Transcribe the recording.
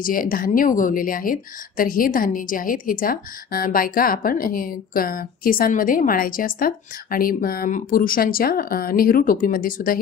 जे धान्य उगवलेले आहेत, तर हे धान्य जे आहेत ह्याचा बायका आपण हे केसांमध्ये माळायचे असतात आणि पुरुषांच्या नेहरू टोपीमध्ये सुद्धा.